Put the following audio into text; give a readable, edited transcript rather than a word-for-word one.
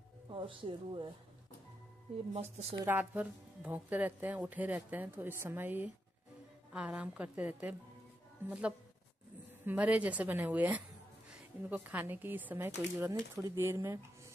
और शेरू है, ये मस्त से रात भर भौंकते रहते हैं, उठे रहते हैं, तो इस समय ये आराम करते रहते हैं, मतलब मरे जैसे बने हुए हैं। इनको खाने की इस समय कोई ज़रूरत नहीं, थोड़ी देर में।